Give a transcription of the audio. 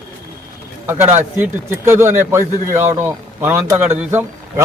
అక్కడ సీటు చిక్కదు అనే పరిస్థితికి కావడం మనమంతా కూడా చూసాం.